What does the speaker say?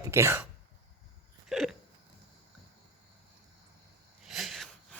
แก้ว